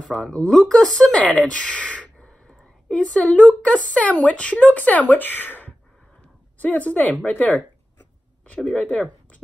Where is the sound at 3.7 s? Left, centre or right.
Left.